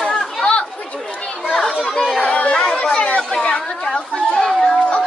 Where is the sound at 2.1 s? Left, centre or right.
Left.